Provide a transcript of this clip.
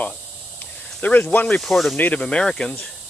There is one report of Native Americans.